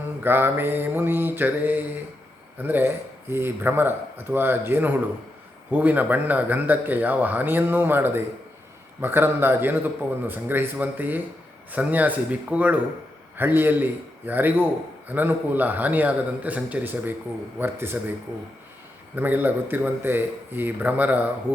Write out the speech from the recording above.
ಗಾಮೇ ಮುನೀಚರೇ. ಅಂದರೆ ಈ ಭ್ರಮರ ಅಥವಾ ಜೇನುಹುಳು ಹೂವಿನ ಬಣ್ಣ ಗಂಧಕ್ಕೆ ಯಾವ ಹಾನಿಯನ್ನೂ ಮಾಡದೆ ಮಕರಂದ ಜೇನುತುಪ್ಪವನ್ನು ಸಂಗ್ರಹಿಸುವಂತೆಯೇ ಸನ್ಯಾಸಿ ಬಿಕ್ಕುಗಳು ಹಳ್ಳಿಯಲ್ಲಿ ಯಾರಿಗೂ ಅನನುಕೂಲ ಹಾನಿಯಾಗದಂತೆ ಸಂಚರಿಸಬೇಕು, ವರ್ತಿಸಬೇಕು. ನಮಗೆಲ್ಲ ಗೊತ್ತಿರುವಂತೆ ಈ ಭ್ರಮರ ಹೂ.